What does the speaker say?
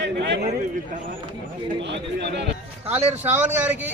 కాలేరు శ్రావణ్ గారికి.